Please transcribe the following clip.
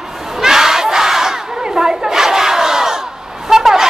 马上。台政。